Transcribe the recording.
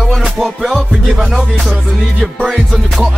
I wanna pop it off and give out noggin shots and leave your brains on your cotton.